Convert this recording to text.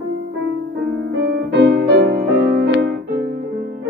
(no speech)